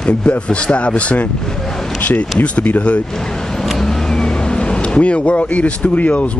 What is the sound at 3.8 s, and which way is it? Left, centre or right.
Vehicle, centre.